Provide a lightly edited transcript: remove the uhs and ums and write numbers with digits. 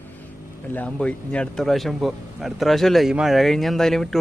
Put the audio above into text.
എല്ലാം പോയി. ഇനി അടുത്ത പ്രാവശ്യം അടുത്ത പ്രാവശ്യമല്ല, ഈ മഴ കഴിഞ്ഞ് എന്തായാലും വിട്ടു.